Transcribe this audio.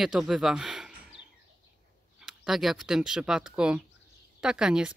To bywa, tak jak w tym przypadku, taka niespodzianka.